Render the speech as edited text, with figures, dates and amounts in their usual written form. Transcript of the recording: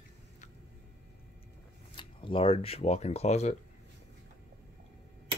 A large walk-in closet.